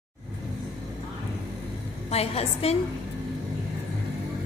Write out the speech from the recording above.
My husband.